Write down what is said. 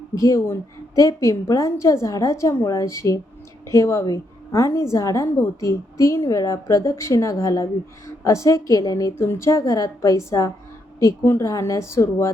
घेऊन ते पिंपळाच्या झाडाच्या मुळाशी ठेवावे आणि झाडांभोवती 3 वेळा प्रदक्षिणा घालावी. असे केल्याने तुमच्या घरात पैसा टिकून राहण्यास सुरुवात.